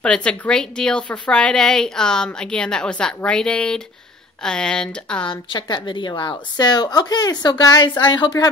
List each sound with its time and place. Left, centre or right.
0.0 s a woman's voice: centre
5.2 s a woman's voice: left